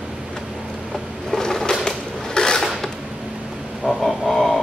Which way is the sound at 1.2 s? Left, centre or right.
Centre.